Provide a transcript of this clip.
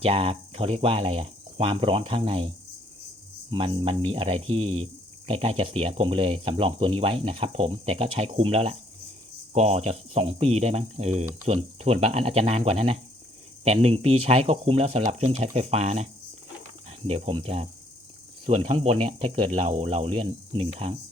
จากเขาเรียกว่าอะไรอะความร้อนข้างใน มันมีอะไรที่ใกล้ๆจะเสียผมเลยสำรองตัวนี้ไว้นะครับผมแต่ก็ใช้คุ้มแล้วล่ะ ก็จะ2 ปีได้มั้งเออส่วนบางอันอาจจะนานกว่านั้นนะ แต่1 ปีใช้ก็คุ้มแล้วสำหรับเครื่องใช้ไฟฟ้านะ เดี๋ยวผมจะ ส่วนข้างบนเนี่ยถ้าเกิดเราเลื่อนหนึ่งครั้ง